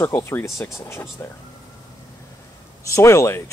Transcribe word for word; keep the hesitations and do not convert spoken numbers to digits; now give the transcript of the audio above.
Circle three to six inches there. Soil age.